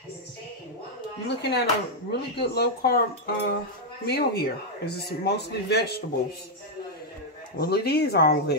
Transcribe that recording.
You're looking at a really good low-carb meal here, because it's mostly vegetables. Well, it is all vegetables.